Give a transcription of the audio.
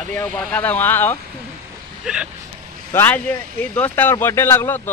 अभी बड़का दा वहाँ आओ। तो आज ये दोस्त और बर्थडे लगलो। तो।